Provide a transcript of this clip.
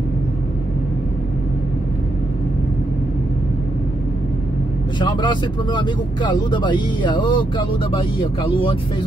Deixar um abraço aí pro meu amigo Calu da Bahia. Ô, Calu da Bahia. O Calu ontem fez